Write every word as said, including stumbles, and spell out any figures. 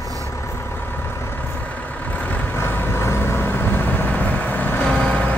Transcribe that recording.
(no speech)